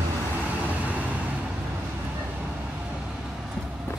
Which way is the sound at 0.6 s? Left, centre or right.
Right.